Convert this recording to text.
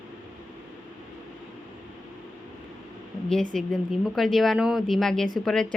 Gas એકદમ ધીમો કરી દેવાનો. ધીમા ગેસ ઉપર જ.